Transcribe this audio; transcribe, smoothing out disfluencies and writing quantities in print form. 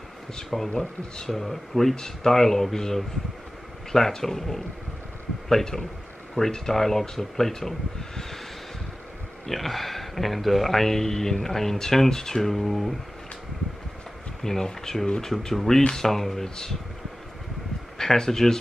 It's called what? It's Great Dialogues of Plato. Plato. Great Dialogues of Plato. Yeah, and I intend to, you know, to read some of its passages.